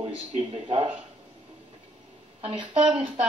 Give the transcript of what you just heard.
הוא הסכים לכך. המכתב נכתב.